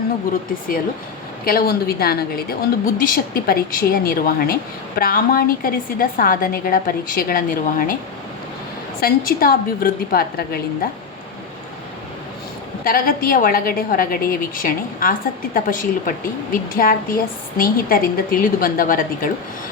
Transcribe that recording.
ಗುರುತಿಸಲು ಕೆಲವೊಂದು ವಿಧಾನಗಳಿದೆ. ಒಂದು ಬುದ್ಧಿಶಕ್ತಿ ಪರೀಕ್ಷೆಯ ನಿರ್ವಹಣೆ, ಪ್ರಾಮಾಣೀಕರಿಸಿದ ಸಾಧನೆಗಳ ಪರೀಕ್ಷೆಗಳ ನಿರ್ವಹಣೆ, ಸಂಚಿತಾಭಿವೃದ್ಧಿ ಪಾತ್ರಗಳಿಂದ, ತರಗತಿಯ ಒಳಗಡೆ ಹೊರಗಡೆಯ ವೀಕ್ಷಣೆ, ಆಸಕ್ತಿ ತಪಶೀಲು ಪಟ್ಟಿ, ವಿದ್ಯಾರ್ಥಿಯ ಸ್ನೇಹಿತರಿಂದ ತಿಳಿದು ಬಂದ ವರದಿಗಳು.